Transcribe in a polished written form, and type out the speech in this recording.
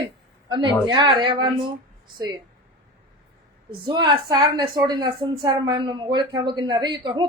અને ન્યા રહેવાનું છે. જો આ સારને છોડીને સંસારમાં એમને ઓળખ્યા વગરના રહી તો હું.